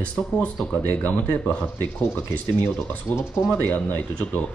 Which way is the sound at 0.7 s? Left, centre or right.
Left.